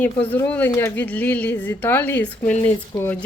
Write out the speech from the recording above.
Поздоровлення від Лілі з Італії, з Хмельницького.